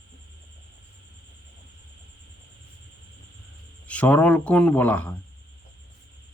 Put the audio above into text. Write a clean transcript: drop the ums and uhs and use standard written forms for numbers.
সরল কোণ বলা হয়।